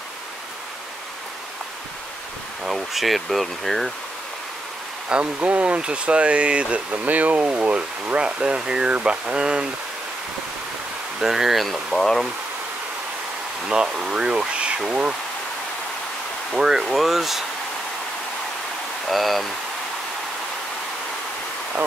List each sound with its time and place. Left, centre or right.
2.6 s speech: centre
5.1 s speech: right
11.1 s speech: centre
13.7 s speech: centre
16.5 s speech: centre
19.0 s speech: centre